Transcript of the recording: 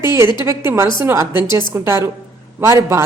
ఎదుటి వ్యక్తి మనసును అర్థం చేసుకుంటారు. వారి బాధ.